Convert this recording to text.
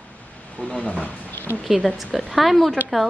Puno naman. Okay, that's good. Hi, Modrakel.